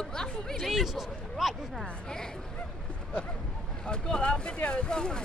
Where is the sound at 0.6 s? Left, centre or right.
Centre.